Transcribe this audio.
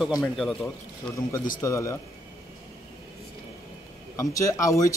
Comment केलो तो जर तुमकां दिसता जाल्यार. आमचे आवयचे.